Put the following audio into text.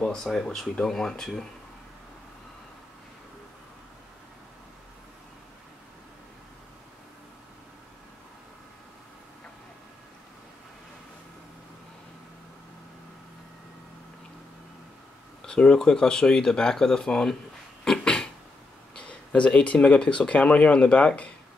Site, which we don't want to. So real quick, I'll show you the back of the phone. There's an 18 megapixel camera here on the back.